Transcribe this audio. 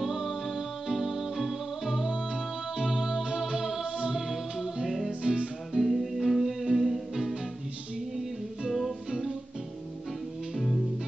Se eu pudesse saber destinos ou futuro.